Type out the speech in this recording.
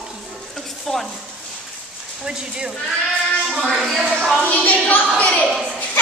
It was fun. What'd you do? They got fitted.